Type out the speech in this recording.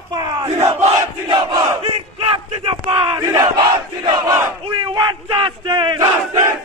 জিন্দাবাদ, জিন্দাবাদ। ইনকিলাব জিন্দাবাদ। জিন্দাবাদ, জিন্দাবাদ। We want justice. Justice.